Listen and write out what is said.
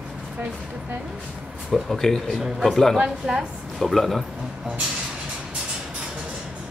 5 to 10. Okay, got blood 1 plus. Got blood, huh?